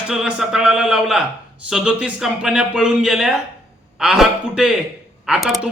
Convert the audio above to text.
रसातळाला लावला, 37 कंपन्या पळून गेल्या. आहात कुठे आता?